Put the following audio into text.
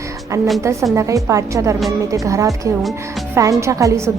आणि नंतर संध्याकाळी 5च्या दरम्यान मी ते घरात घेऊन फॅनच्या खालीसुद्धा.